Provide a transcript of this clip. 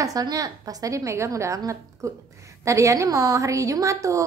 Soalnya pas tadi megang udah anget. Tadinya mau hari Jumat tuh.